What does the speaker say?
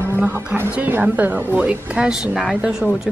的好看。其实原本我一开始拿的时候，我觉